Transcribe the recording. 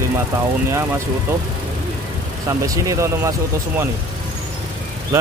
5 tahunnya masih utuh. Sampai sini teman-teman masih utuh semua nih.